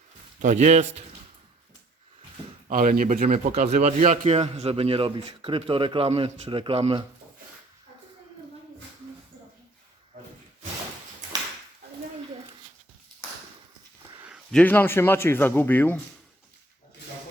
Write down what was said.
Tak jest. Ale nie będziemy pokazywać jakie, żeby nie robić kryptoreklamy czy reklamy. A tutaj normalnie jest jakimś zdrowie. Ale ja idę. Gdzieś nam się Maciej zagubił.